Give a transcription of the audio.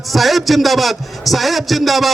साहेब जिंदाबाद, साहेब जिंदाबाद.